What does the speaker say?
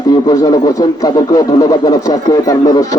পরিচালনা করছেন, তাদেরকেও ধন্যবাদ জানাচ্ছি আজকে তারুণ্যের।